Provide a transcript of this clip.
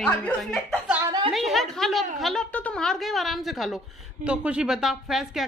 अभी उसमें इतना सारा नहीं है, खा लो, खा लो, अब तो तुम हार गए, आराम से खा लो। तो खुशी बता, फैज क्या।